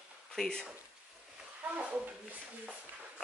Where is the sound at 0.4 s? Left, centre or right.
Centre.